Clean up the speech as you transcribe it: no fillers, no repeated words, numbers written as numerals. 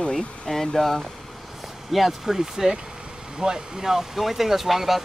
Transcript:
And yeah, it's pretty sick. But, you know, the only thing that's wrong about